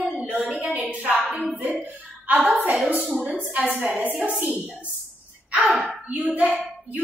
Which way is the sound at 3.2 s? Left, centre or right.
Right.